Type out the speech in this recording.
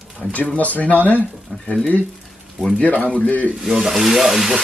نجيب المصفي هنا نخليه وندير عمود لي يوقع وياه البصل.